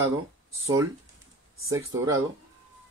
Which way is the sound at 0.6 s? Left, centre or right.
Centre.